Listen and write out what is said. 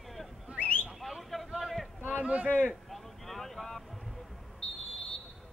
Calmo, sì!